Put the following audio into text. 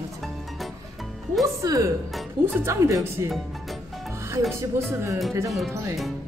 보스! 보스 짱이다 역시. 아, 역시 보스는 대장 노릇하네.